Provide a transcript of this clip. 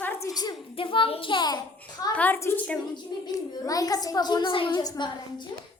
Part 3'ü devam ke. Part 3 devam. 2 mi bilmiyorum. Neyse, Like atıp abone kim sayacak olmayı unutmayın. Barencim?